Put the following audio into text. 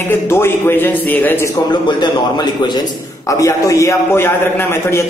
कि दो इक्वेशंस दिए गए जिसको हम लोग बोलते हैं नॉर्मल इक्वेशंस। अब या तो ये आपको याद रखना है मेथड, या।